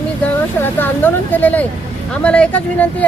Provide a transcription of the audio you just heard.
मी जळगाव शहराचं आंदोलन केलेलं आहे. आम्हाला एकच विनंती.